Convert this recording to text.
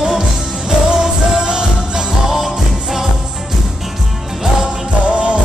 Close up the honky tonks. Love.